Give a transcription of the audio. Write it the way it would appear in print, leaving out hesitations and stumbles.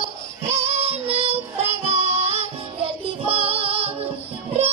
Que naufragar y el tifón.